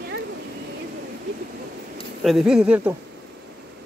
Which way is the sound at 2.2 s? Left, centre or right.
Centre.